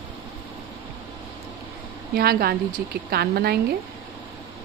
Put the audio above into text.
यहाँ गांधी जी के कान बनाएंगे।